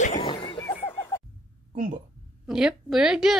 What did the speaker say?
Goomba. Yep, very good.